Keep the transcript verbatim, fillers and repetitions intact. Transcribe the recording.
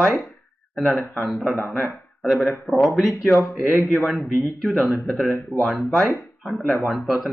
By എന്താണ് hundred ആണ്. അതേപോലെ probability of A given B two തന്നിട്ട് എത്ര? One by hundred അല്ലെ, വൺ പെർസെന്റ്.